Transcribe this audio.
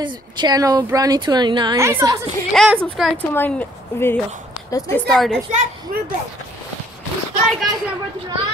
Channel Brownie299 and subscribe to my video. Let's get started. Hi guys, I'm.